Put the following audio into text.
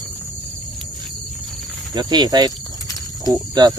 เดี๋ยวเทใส่ คุจะ